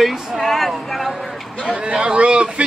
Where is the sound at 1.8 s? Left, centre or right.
Right.